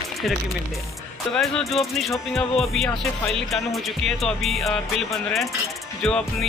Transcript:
फिर आगे मिलते हैं। तो गाइस जो अपनी शॉपिंग है वो अभी यहाँ से फाइनली डन हो चुकी है। तो अभी बिल बन रहा है जो अपनी।